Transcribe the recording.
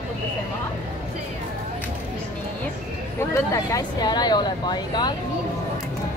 Võta see maha. Nii, nüüd võta käsi ära ja ole paigal.